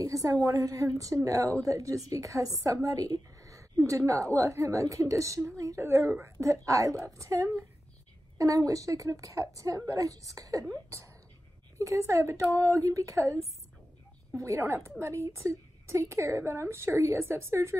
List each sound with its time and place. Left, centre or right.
0.0 s a woman's voice: right
6.4 s a woman's voice: right
11.8 s a woman's voice: right